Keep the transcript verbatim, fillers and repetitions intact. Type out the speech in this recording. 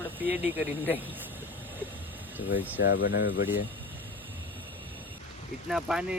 PhD કરીને. તો ભાઈ, ચા બનાવવી પડીએ. ઇતના પાણી.